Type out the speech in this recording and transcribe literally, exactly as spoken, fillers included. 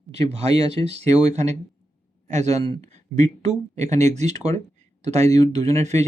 যে ভাই আছে সেও এখানে অ্যাজ অ্যান বিট্টু এখানে এক্সিস্ট করে। তো তাই দুজনের ফেস।